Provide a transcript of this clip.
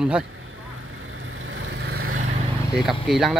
Thôi. Thì cặp kỳ lân.